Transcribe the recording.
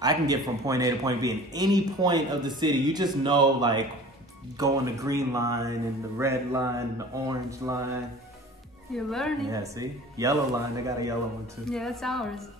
I can get from point A to point B in any point of the city. You just know, like, go on the green line and the red line and the orange line. You're learning. Yeah, see? Yellow line, they got a yellow one too. Yeah, that's ours.